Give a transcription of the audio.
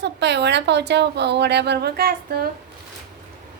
सोपं आहे. वडापावच्या वड्याबरोबर काय असतं?